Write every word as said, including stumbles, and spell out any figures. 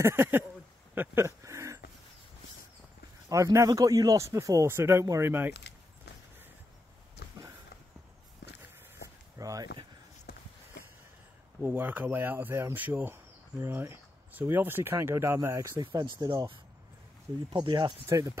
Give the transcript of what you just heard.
I've never got you lost before, so don't worry, mate. Right. We'll work our way out of here, I'm sure. Right. So we obviously can't go down there because they fenced it off. So you probably have to take the